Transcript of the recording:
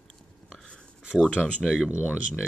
4 times negative 1 is negative.